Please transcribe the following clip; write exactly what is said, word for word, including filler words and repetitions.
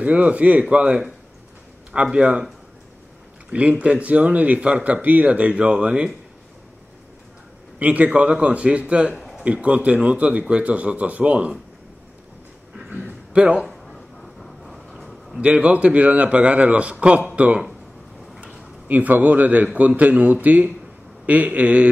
Filosofia il quale abbia l'intenzione di far capire a dei giovani in che cosa consiste il contenuto di questo sottosuolo. Però delle volte bisogna pagare lo scotto in favore dei contenuti e, e